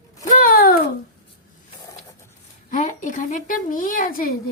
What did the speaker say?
গো। হ্যাঁ, এখানে একটা মেয়ে আছে।